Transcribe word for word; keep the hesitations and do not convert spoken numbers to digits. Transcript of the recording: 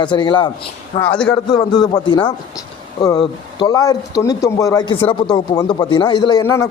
சரிங்களா? அதுக்கடுத்து வந்தது பார்த்தீங்கன்னா தொள்ளாயிரத்தி தொண்ணூற்றி ஒம்பது ரூபாய்க்கு சிறப்பு தொகுப்பு வந்து பார்த்தீங்கன்னா இதில் என்னென்ன?